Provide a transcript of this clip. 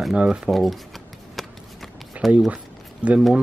Don't know if I'll play with them or